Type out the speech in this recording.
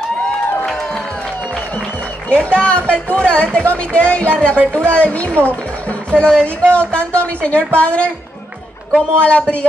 Esta apertura de este comité y la reapertura del mismo se lo dedico tanto a mi señor padre como a la brigada.